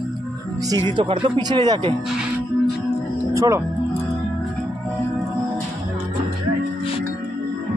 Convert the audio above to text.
सीधी तो कर दो पीछे ले जाके, छोड़ो।